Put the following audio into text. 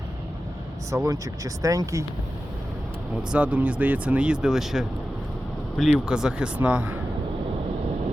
Салончик чистенький. От ззаду, мені здається, не їздили ще, плівка захисна.